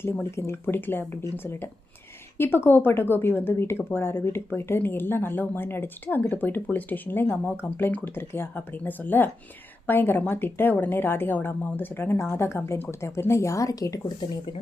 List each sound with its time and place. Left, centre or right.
0.0 s a woman's voice: left
0.6 s a woman's voice: left